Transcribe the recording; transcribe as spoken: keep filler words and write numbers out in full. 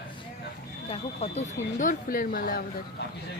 দেখো কত সুন্দর ফুলের মালা আমাদের।